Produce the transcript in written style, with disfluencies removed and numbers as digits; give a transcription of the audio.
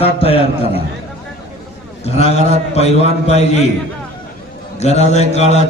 तयार करा. घराघरात पैलवान पाहिजे. गरज आहे काळाची.